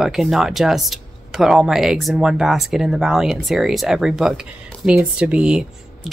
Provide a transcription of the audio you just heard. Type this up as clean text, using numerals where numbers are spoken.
And not just put all my eggs in one basket in the Valiant series. Every book needs to be